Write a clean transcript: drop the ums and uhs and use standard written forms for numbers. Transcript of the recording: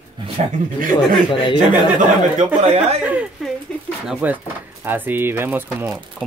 Pues, por ahí. Se me asustó, se metió por allá. No, pues así vemos como.